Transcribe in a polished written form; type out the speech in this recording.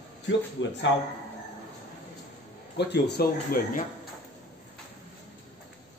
Trước vườn sau, có chiều sâu 10 mét.